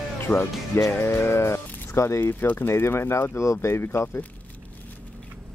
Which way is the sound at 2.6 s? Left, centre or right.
Left.